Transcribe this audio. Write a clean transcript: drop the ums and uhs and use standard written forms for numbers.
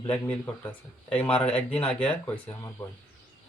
Blackmail করতেছে। এই মারার একদিন আগে কইছে আমার বোন।